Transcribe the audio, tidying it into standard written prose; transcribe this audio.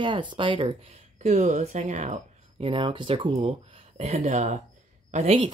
yeah, spider. Cool, let's hang out, you know, because they're cool. And I think he